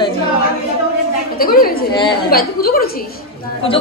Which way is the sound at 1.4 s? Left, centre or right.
Left.